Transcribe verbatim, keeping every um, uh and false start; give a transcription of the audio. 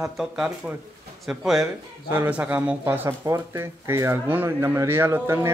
A tocar, pues se puede. Solo sacamos pasaporte, que algunos, la mayoría lo tenemos.